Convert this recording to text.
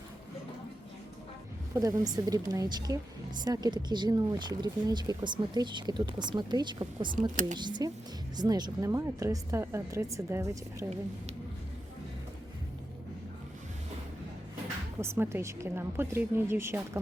Подивимося дрібнички. Всякі такі жіночі дрібнички, косметички. Тут косметичка в косметичці. Знижок немає, 339 гривень. Косметички нам потрібні дівчаткам.